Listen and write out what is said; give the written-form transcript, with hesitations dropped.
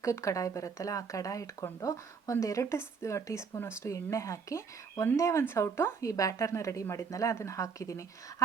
ಕಡಾಯಿ ಬರುತ್ತಲ್ಲ, ಆ ಕಡಾಯಿ ಇಟ್ಕೊಂಡು 1-2 ಟೀ ಸ್ಪೂನಷ್ಟು ಎಣ್ಣೆ ಹಾಕಿ ಒಂದೇ ಒಂದು ಸೌಟು ಈ ಬ್ಯಾಟರ್ನ ರೆಡಿ ಮಾಡಿದ್ನಲ್ಲ ಅದನ್ನು ಹಾಕಿದ್ದೀನಿ.